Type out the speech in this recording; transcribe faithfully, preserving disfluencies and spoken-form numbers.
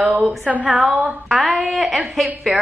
Somehow. I am a